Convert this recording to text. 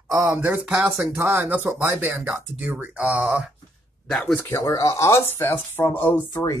There's Passing Time. That's what my band got to do. That was killer. Ozzfest from 03.